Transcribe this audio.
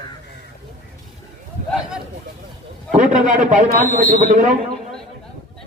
கூற்றங்காடு 14 வெற்றி புள்ளிகளும்.